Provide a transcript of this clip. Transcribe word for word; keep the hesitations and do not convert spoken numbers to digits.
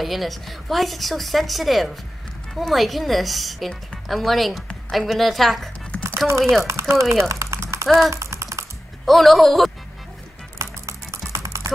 My goodness. Why is it so sensitive? Oh my goodness. I'm running. I'm gonna attack. Come over here. Come over here. Uh, oh no!